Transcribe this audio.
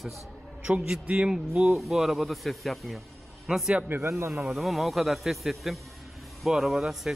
Çok ciddiyim, bu arabada ses yapmıyor. Nasıl yapmıyor ben de anlamadım ama o kadar test ettim. Bu arabada ses